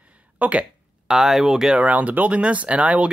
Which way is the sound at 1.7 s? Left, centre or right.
Right.